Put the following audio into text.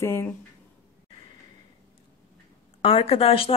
Arkadaşlar.